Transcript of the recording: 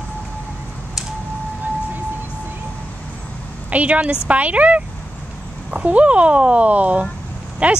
Are you drawing the spider? Cool. That's